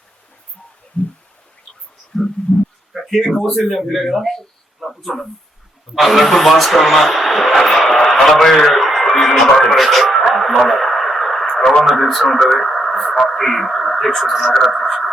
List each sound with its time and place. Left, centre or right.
2.1 s speech: centre
2.9 s a sound: right
3.4 s a man's voice: centre
5.9 s a sound: centre
8.1 s a man's voice: centre
8.6 s radio: centre
9.3 s speech: centre
10.2 s radio: centre
11.9 s a man's voice: centre